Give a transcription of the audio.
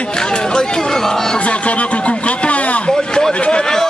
Základna klukům kapla.